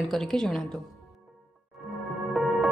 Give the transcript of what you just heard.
କରିକି ଜଣାନ୍ତୁ।